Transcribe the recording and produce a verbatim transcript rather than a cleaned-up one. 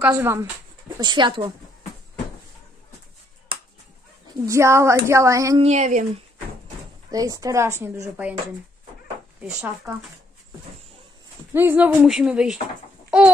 Pokażę wam to światło. Działa, działa, ja nie wiem. To jest strasznie dużo pajęczyn. Jest szafka. No i znowu musimy wyjść. O!